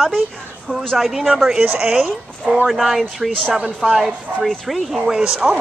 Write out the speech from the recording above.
Whose ID number is A4937533. He weighs almost